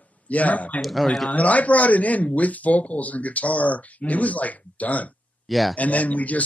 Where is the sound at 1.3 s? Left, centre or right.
Left.